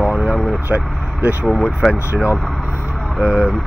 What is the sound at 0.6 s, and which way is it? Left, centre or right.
Speech, right.